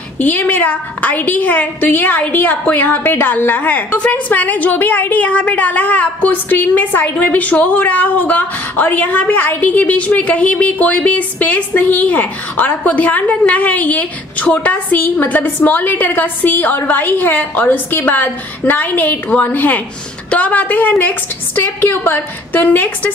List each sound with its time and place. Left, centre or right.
0.2 s a woman's voice: left